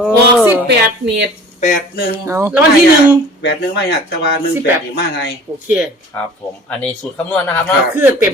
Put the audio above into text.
ออก18นี่ 81 เอา รางวัลที่หนึ่ง 81ไม่ยากแต่ว่า18นี่มาไง โอเค ครับผม อันนี้สูตรคำนวณนะครับเนาะ คือเต็ม